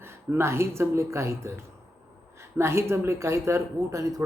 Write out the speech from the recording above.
नाही जमले काही तर, नाही जमले काही तर उठ आणि थोडं.